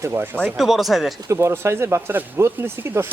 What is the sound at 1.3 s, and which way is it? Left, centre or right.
Speech, right.